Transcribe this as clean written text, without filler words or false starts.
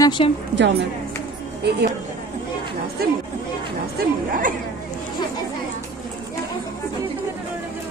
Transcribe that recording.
השם? ג'רמל.